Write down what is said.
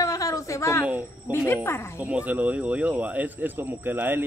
Trabajar o se va. Vive para él. Como se lo digo yo, va, es como que la Eli.